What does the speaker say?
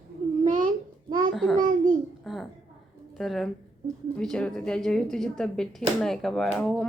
हां, तर विचारत होत्या, जयू, तुझी तब्येत ठीक नाही का बाळा? हो.